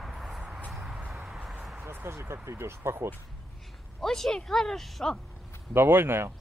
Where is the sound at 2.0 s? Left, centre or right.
Right.